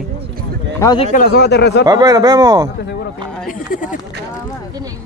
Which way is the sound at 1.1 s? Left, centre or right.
Left.